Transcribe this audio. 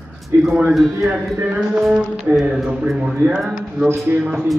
Y como les decía, aquí tenemos lo primordial, lo que nos